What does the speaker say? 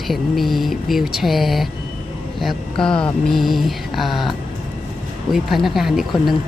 เห็นมีวีลแชร์ แล้วก็มี อุ้ยพนักงานอีกคนหนึ่ง